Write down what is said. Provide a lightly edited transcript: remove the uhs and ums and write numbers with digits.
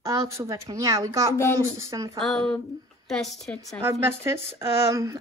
Alex Ovechkin. Yeah, we got almost the Stanley Cup. Our best hits, I think. Our best hits.